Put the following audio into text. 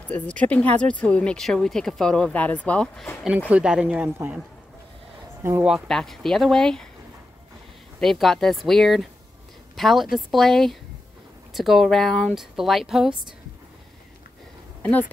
Is a tripping hazard, so we make sure we take a photo of that as well and include that in your MPlan. And we walk back the other way. They've got this weird pallet display to go around the light post. And those